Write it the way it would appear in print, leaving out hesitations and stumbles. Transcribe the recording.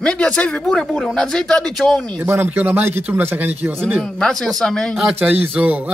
Media sasa hivi bure bure, unaziita hadi chooni. Eh bwana, mkiona mic tu mnachanganyikiwa, si ndio? Basi nisameheni. Acha hizo.